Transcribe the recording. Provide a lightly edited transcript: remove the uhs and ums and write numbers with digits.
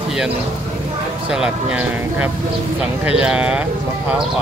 เทียน สลัดงาครับ สังขยามะพร้าวอ่อน